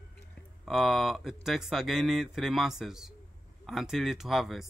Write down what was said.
It takes again 3 months until it harvest.